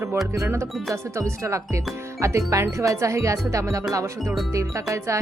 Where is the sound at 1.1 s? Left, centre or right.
Right.